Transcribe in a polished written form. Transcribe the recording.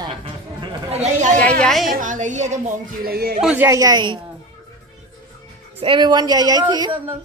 Yay yay. 話你啊，佢望住你啊。 Who's Yay Yay? Is everyone Yay Yay here?